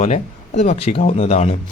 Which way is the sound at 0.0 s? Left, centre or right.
Left.